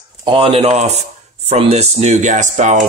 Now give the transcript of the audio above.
on and off from this new gas valve.